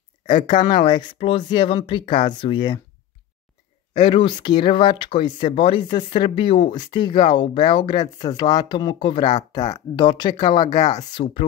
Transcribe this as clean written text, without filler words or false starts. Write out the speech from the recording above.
Kanal Eksplozija vam prikazuje. Ruski rvač koji se bori za Srbiju stigao u Beograd sa zlatom oko vrata. Dočekala ga supruga.